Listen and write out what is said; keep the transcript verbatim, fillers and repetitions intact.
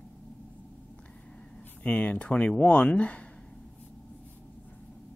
And twenty-one.